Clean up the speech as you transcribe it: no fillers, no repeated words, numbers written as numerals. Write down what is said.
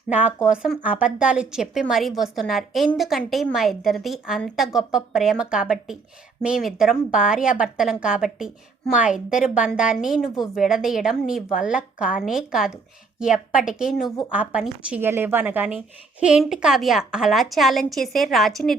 నా కోసం అబద్ధాలు చెప్పి మరీ వస్తున్నారు. ఎందుకంటే మా ఇద్దరిది అంత గొప్ప ప్రేమ కాబట్టి, మేమిద్దరం భార్యాభర్తలం కాబట్టి, మా ఇద్దరి బంధాన్ని నువ్వు విడదీయడం నీ వల్ల కానే కాదు. ఎప్పటికీ నువ్వు ఆ పని చేయలేవు అనగానే, ఏంటి కావ్య అలా ఛాలెంజ్ చేసే రాజుని?